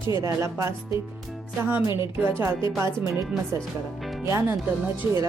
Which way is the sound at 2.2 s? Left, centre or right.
Right.